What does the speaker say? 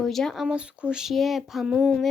Koyacağım ama squishy'ye pamuğum ve